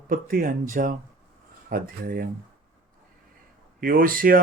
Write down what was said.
35-ാം അധ്യായം. യോശിയാ.